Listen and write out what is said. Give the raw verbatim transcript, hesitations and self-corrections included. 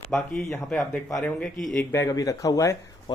बाकी यहाँ पे आप देख पा रहे होंगे कि एक बैग अभी रखा हुआ है। और।